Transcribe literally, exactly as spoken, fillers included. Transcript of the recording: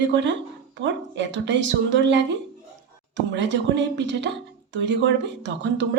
করার পর এতটাই সুন্দর লাগে। তোমরা যখন এই পিঠেটা তৈরি করবে তখন তোমরা।